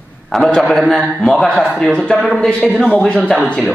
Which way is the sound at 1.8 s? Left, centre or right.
Centre.